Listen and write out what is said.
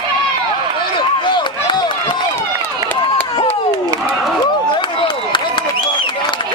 Go, go, go! Woo! That's what I'm talking about.